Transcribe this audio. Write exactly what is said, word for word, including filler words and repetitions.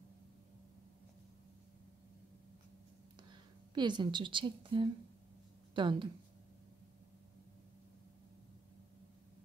Bir zincir çektim, döndüm.